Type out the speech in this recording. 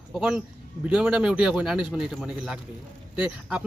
ওখান বিডিও ম্যাডামে উঠিয়া কইন আর্নিশ মানি এটা মানে কি লাগবে। তে।